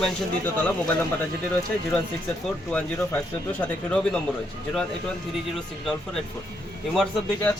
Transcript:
Mansion, দ্বিতীয়তলা। Mobile নাম্বারটা যেটি রয়েছে 01684210572, সাথে একটি রবি নম্বর রয়েছে 01813064484। এই হোয়াটসঅ্যাপ দুইটা আছে।